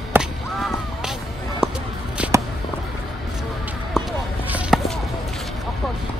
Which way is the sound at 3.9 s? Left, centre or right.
Centre.